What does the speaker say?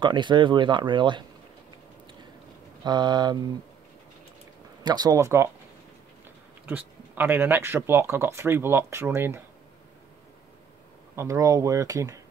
Got any further with that really. That's all I've got. Just adding an extra block. I've got 3 blocks running and they're all working.